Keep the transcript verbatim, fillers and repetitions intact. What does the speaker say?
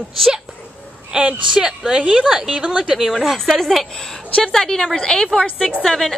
Chip. And Chip, he looked, he even looked at me when I said his name. Chip's I D number is A four six seven.